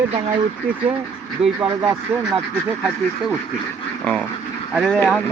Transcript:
ডাঙায় উঠতেছে, দুই পারে যাচ্ছে, নাপতেছে, খাইতেছে, উঠতেছে। ও। আর এখন।